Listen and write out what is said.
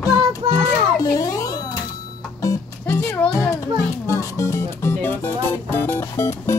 Tootsie Rolls are the main ones. Today was a lollipop.